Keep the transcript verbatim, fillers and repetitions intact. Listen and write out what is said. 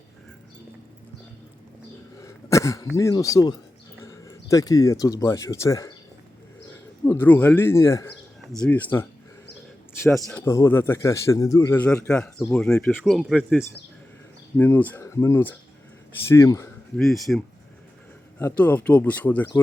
Мінусу такі я тут бачу. Це, ну, друга лінія, звісно. Зараз погода така ще не дуже жарка, то можна і пішком пройтись минут, минут сім-вісім. А то автобус ходить.